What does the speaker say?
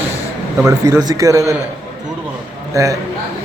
നമ്മുടെ ഫിറോസി കയറിയതല്ലേ?